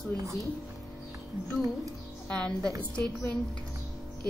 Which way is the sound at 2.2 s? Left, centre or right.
Centre.